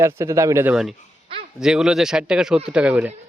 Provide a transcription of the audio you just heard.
আর সাথে দামিটা দেবানি, যেগুলো যে 60 টাকা 70 টাকা করে।